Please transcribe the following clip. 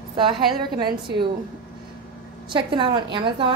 So I highly recommend to check them out on Amazon.